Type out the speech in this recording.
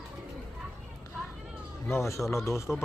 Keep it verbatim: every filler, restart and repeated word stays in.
माशाअल्लाह दोस्तों।